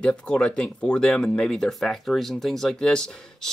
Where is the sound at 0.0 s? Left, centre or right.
Centre.